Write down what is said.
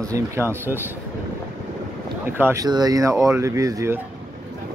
İmkansız. Karşıda da yine Orly 1 diyor.